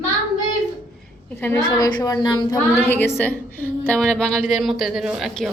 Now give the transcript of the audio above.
এখানে সবাই সবার নাম ধাম লিখে গেছে, তার মানে বাঙালিদের মতো এদেরও একই।